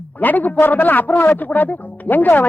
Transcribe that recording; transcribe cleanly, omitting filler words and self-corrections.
எடைக்கு போறதெல்லாம் அப்புறமா வச்சு கூடாது. எங்க அவன்?